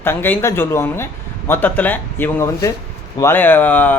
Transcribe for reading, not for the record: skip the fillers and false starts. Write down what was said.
தங்கைன்னு தான் சொல்லுவாங்க. மொத்தத்தில் இவங்க வந்து.